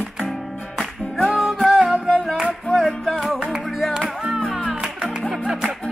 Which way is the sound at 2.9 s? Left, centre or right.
Centre.